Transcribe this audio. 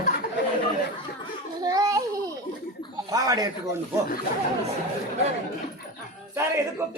பாவாடை எடுத்துக்கோ ஒன்று போ. சார், எதுக்கு?